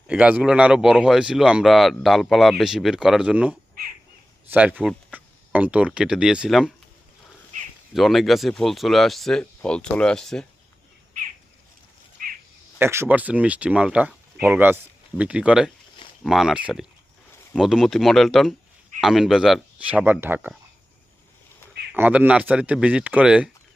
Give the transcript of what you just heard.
এই গাছগুলো আরও বড় হয়েছিল, আমরা ডালপালা বেশি বের করার জন্য 4 ফুট অন্তর কেটে দিয়েছিলাম। যে অনেক গাছে ফল চলে আসছে, ফল চলে আসছে। 100% মিষ্টি মালটা ফল গাছ বিক্রি করে মা nursery, Madhumati model town, Amin Bazar, Savar, Dhaka. আমাদের নার্সারিতে ভিজিট করে।